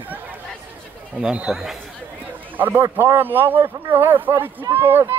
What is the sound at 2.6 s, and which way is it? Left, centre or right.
A man's voice, right.